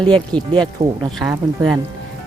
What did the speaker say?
เรียกผิดเรียกถูกนะคะเพื่อนๆ